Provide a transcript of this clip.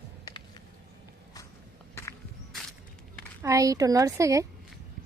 આ ઈ તો નડશે કે?